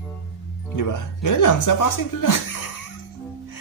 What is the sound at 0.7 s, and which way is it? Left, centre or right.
A man's voice, left.